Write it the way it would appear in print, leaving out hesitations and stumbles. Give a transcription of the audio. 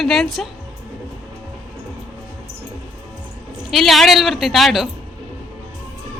Dance ಎಲ್ಲಿ? ಹಾಡು ಎಲ್ಲಿ ಬರ್ತೈತೆ ಹಾಡು?